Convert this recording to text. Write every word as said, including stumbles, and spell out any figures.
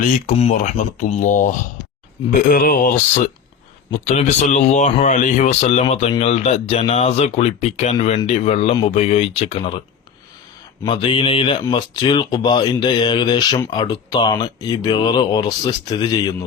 അലൈക്കും വറഹ്മത്തുള്ളാഹ്. ബിഅ്റ് ഗർസ്, മുത്തുനബി സല്ലല്ലാഹു അലൈഹി വസല്ലമ തങ്ങളുടെ ജനാസ കുളിപ്പിക്കാൻ വേണ്ടി വെള്ളം ഉപയോഗിച്ച കിണർ. മദീനയിലെ മസ്ജിദുൽ ഖുബാഇന്റെ ഏകദേശം അടുത്താണ് ഈ ബിഅ്റ് ഗർസ് സ്ഥിതി ചെയ്യുന്നത്.